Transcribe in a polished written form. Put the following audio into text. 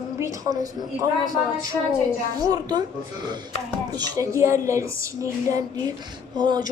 Bir tanesinin kafasına çubuğu vurdum. İşte diğerleri sinirlendi. Bana.